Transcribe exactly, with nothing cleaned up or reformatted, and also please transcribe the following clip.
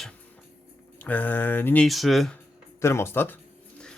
E, niniejszy termostat.